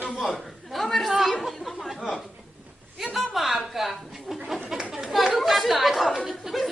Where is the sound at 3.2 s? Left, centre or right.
Centre.